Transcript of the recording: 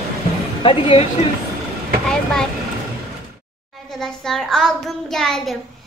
Hadi görüşürüz. Bay bay. Arkadaşlar aldım geldim.